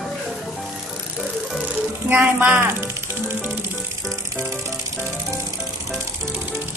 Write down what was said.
ง่ายมาก